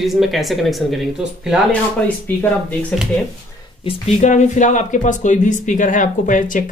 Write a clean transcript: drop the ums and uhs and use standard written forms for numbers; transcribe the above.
में कैसे कनेक्शन करेंगे। तो फिलहाल यहाँ पर स्पीकर आप देख सकते हैं। स्पीकर अभी फिलहाल आपके पास कोई भी स्पीकर है, आपको पहले चेक।